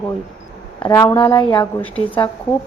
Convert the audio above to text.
होईल. रावणाला या गोष्टीचा खूप.